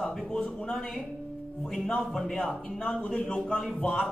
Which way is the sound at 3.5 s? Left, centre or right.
Centre.